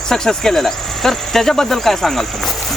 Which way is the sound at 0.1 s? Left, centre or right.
Centre.